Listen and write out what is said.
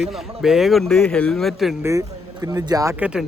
ബാഗുണ്ട്, helmet ഉണ്ട്, പിന്നെ jacket ഉണ്ട്.